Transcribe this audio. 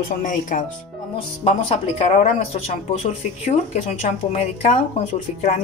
Son medicados. Vamos a aplicar ahora nuestro champú Sulficure, que es un champú medicado con sulficrán.